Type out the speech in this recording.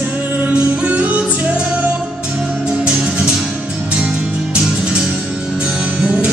Time will tell.